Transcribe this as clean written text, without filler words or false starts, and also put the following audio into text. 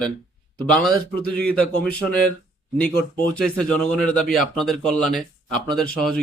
তো বাংলাদেশ প্রতিযোগিতা কমিশনের নিকট পৌঁছাইছে জনগণের দাবি আপনাদের কল্যাণে, আপনাদের সহযোগিতা।